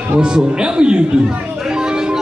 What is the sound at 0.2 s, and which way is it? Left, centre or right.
Speech, right.